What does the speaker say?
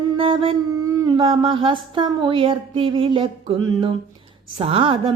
എന്നവൻ വമഹസ്തമുയർത്തി വിലക്കുന്നു. സാദം.